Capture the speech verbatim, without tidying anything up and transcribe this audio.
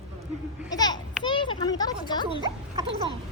이제 슬슬 반응이 떨어지죠? 좋은데? 같은 구성.